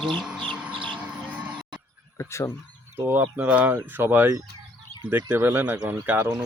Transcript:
Action. তো আপনারা সবাই দেখতে পেলেন এখন কার।